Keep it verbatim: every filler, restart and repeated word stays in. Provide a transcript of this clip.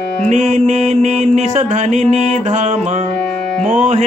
नी नी नी नी सा धा नी नी धा मा मोहे।